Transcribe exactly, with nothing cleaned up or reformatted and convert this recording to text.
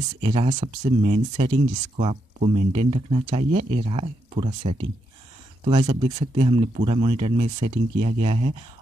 ये रहा सबसे मेन सेटिंग जिसको आपको मेंटेन रखना चाहिए, ये रहा पूरा सेटिंग। तो गाइस आप देख सकते हैं हमने पूरा मॉनिटर में सेटिंग किया गया है।